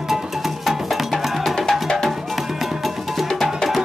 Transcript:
(no speech)